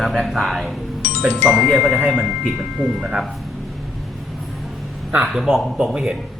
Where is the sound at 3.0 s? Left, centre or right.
Centre.